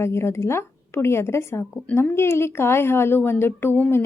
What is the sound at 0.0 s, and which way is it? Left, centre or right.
Speech, left.